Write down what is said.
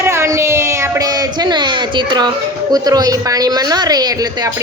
અને આપણે છે ને ચિત્ર, કૂતરો એ પાણીમાં ન રહે એટલે તો આપણે.